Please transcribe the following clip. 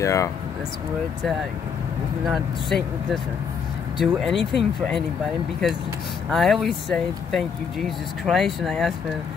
Yeah. That's where it's at. Not Satan doesn't do anything for anybody, because I always say thank you, Jesus Christ, and I ask for